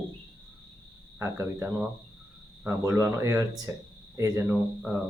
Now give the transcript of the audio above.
આ કવિતાનો બોલવાનો એ અર્થ છે, એ જ એનો.